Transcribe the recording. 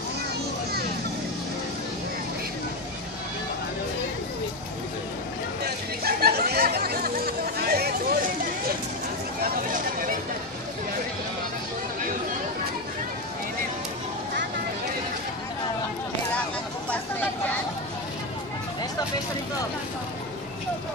Kailangan ko pa. Pesto, pesto rito.